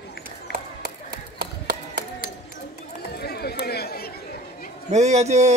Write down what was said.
বেরিয়ে গেছে।